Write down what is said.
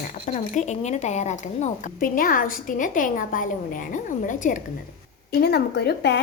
അപ്പോൾ നമുക്ക് എങ്ങനെ തയ്യാറാക്കുന്നത് നോക്കാം. പിന്നെ ആവശ്യത്തിന് തേങ്ങാപ്പാലും കൂടെയാണ് നമ്മൾ ചേർക്കുന്നത്. ഇനി നമുക്കൊരു പാൻ